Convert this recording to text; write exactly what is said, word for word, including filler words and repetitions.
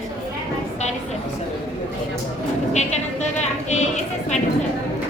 Bari sir. त्याच्यानंतर आमचे S S Patil sir.